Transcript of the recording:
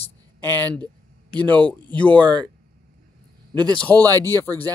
And, you know, this whole idea, for example,